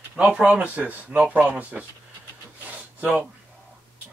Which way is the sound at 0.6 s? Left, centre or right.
Right.